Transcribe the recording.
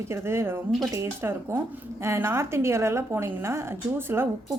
குடிக்கிறது ரொம்ப டேஸ்ட்டாக இருக்கும். நார்த் இந்தியாவிலலாம் போனீங்கன்னா ஜூஸில் உப்பு.